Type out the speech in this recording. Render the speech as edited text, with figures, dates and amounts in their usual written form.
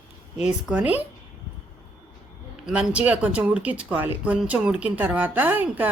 వేసుకొని మంచిగా కొంచెం ఉడికించుకోవాలి. కొంచెం ఉడికిన తర్వాత ఇంకా.